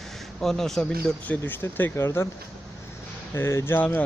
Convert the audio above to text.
Ondan sonra 1453'te tekrardan cami.